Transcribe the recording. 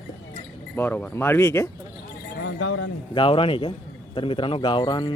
बरोबर. माळवी आहे का? गावरान. गावरान आहे का? तर मित्रांनो, गावरान.